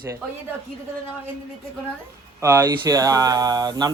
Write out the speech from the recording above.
ওই এটা কি দোকানে আমার এমনি নিতে কোনারে? ইসে নাম।